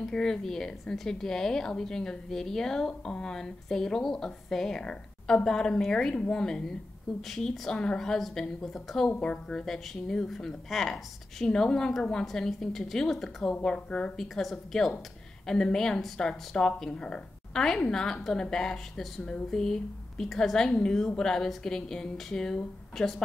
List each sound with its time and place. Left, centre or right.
0.1 s a woman's voice: centre
6.1 s a woman's voice: left
6.4 s a woman's voice: centre
14.1 s a woman's voice: centre